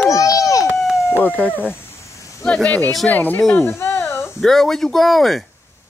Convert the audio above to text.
What, KK? Look, baby, she on the move. Girl, where you going?